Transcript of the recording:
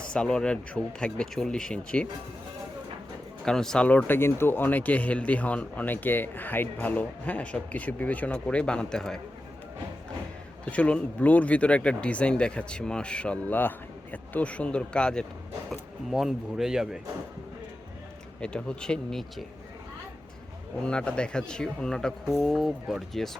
সালোয়ারের ঝোল থাকবে 40 ইঞ্চি, কারণ সালোয়ারটা কিন্তু অনেকে হেলদি হন, অনেকে হাইট ভালো, হ্যাঁ, সব কিছু বিবেচনা করেই বানাতে হয়। তো চলুন ব্লুর ভিতরে একটা ডিজাইন দেখাচ্ছি। মাশাআল্লাহ, এত সুন্দর কাজ, মন ভরে যাবে। এটা হচ্ছে নিচে ওড়নাটা দেখাচ্ছি, ওড়নাটা খুব গর্জিয়াস।